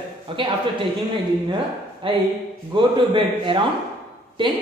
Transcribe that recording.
Okay, after taking my dinner, I go to bed around 10.